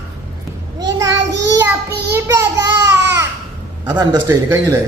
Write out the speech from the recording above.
അതെന്റെ സ്റ്റൈൽ കഴിഞ്ഞില്ലേ?